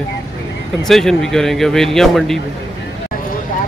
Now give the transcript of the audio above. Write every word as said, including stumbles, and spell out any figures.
Concession भी करेंगे हवेलियाँ मंडी में।